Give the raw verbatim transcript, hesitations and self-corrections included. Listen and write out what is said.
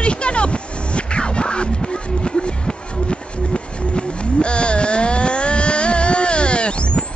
Uh.